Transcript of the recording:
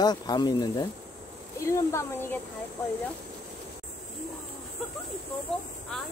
밤 있는데? 이른 밤은 이게 다일걸요? 이야, 저거?